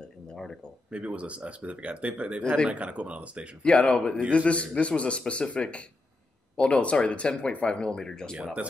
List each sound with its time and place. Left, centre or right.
0.3 s a sound: centre
0.8 s speech: right
3.6 s speech: centre